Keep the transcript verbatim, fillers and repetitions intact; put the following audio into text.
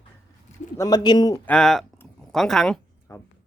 เรามากินอ่าของขลัง ครับ